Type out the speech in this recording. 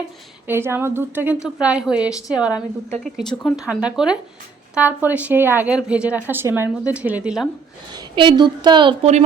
এই যে আমার দুধটা কিন্তু প্রায় হয়ে এসছে। এবার আমি দুধটাকে কিছুক্ষণ ঠান্ডা করে তারপরে সেই আগের ভেজে রাখা সেমাইয়ের মধ্যে ঢেলে দিলাম। এই দুধটার পরিমাণ।